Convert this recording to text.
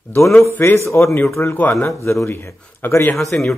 दोनों फेज और न्यूट्रल को आना जरूरी है। अगर यहां से